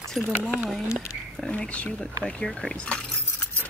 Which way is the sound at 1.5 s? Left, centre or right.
Left.